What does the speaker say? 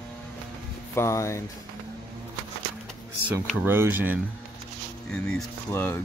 Find some corrosion in these plugs.